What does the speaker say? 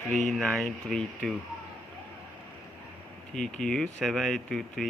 3932 TQ 7823.